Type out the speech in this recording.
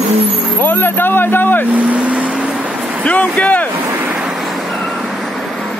Bolalar, давай, давай. Syomka.